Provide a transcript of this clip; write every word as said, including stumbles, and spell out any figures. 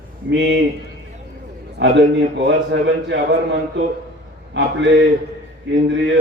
मी आदरणीय पवार साहेबांचे आभार मानतो. आपले केंद्रीय.